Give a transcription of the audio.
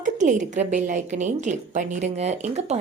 பக்கத்தில் இருக்கிற பெல் ஐக்கனையும் கிளிக் பண்ணிடுங்க. எங்கள்.